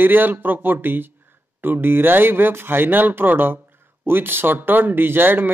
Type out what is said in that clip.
Material properties to derive a final product with certain desired.